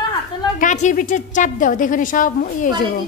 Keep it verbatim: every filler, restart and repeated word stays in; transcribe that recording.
কাঠির ভিতরে চাপ দাও, দেখুন সব ইয়ে যাবো।